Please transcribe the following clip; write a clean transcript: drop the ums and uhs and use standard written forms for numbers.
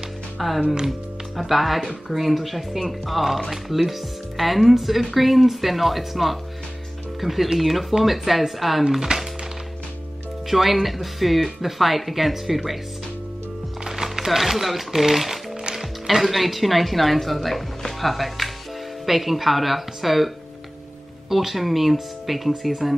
A bag of greens, which I think are like loose ends of greens. They're not, it's not completely uniform. It says, join the fight against food waste. So I thought that was cool. And it was only $2.99, so I was like, perfect. Baking powder. So autumn means baking season.